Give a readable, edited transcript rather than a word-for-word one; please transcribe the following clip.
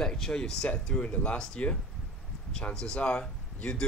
Lecture you've sat through in the last year? Chances are, you do.